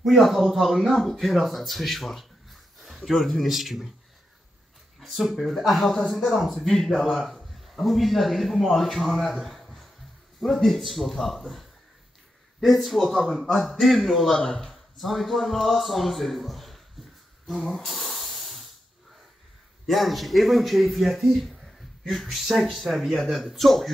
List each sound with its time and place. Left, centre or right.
0.0 s a man's voice: centre
5.0 s a man's voice: centre
6.5 s a man's voice: centre
12.6 s a man's voice: centre
14.3 s speech: left
14.6 s speech: centre
17.6 s hiss: centre
19.9 s a man's voice: centre